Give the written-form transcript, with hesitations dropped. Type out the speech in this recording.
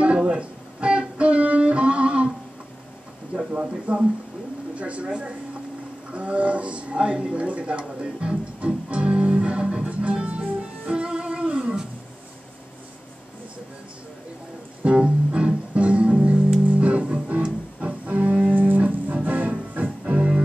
On the list. Jeff, you want to pick something? You try Surrender? I didn't even look at that one, dude. That's A minor.